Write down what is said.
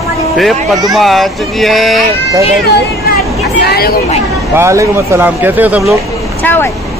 ये पद्मा आ चुकी है। वालेकुम अस्सलाम, कैसे हो सब लोग? अच्छा भाई।